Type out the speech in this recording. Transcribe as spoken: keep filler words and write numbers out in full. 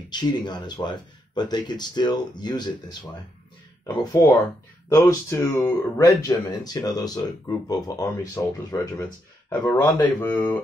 Cheating on his wife, but they could still use it this way. Number four, those two regiments, you know, those are a group of army soldiers, regiments, have a rendezvous.